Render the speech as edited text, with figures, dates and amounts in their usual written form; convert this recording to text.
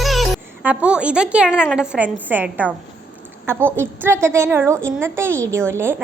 അപ്പോൾ ഇതൊക്കെയാണ് ഞങ്ങളുടെ ഫ്രണ്ട്സ് കേട്ടോ. അപ്പോൾ ഇത്രയൊക്കെ തന്നെ ഉള്ളൂ ഇന്നത്തെ വീഡിയോയിൽ.